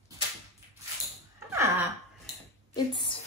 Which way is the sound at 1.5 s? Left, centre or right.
Centre.